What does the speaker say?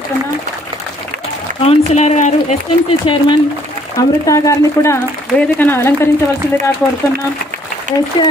Councillor గారు, SMC chairman అమృత గారిని కూడా వేదికను అలంకరించవలసిందిగా కోరుతున్నాం. ఎస్సీ.